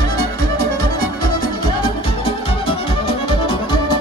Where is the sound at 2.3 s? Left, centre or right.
Centre.